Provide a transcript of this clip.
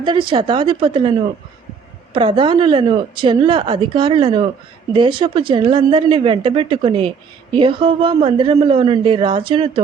అతడు శతాధిపతులను, ప్రధానులను, జనుల అధికారులను, దేశపు జనులందరినీ వెంటబెట్టుకుని యెహోవా మందిరములో నుండి రాజును.